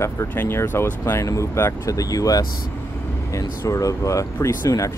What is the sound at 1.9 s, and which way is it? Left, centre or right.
Speech, left.